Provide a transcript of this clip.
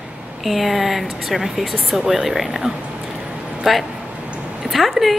And sorry, my face is so oily right now, but it's happening.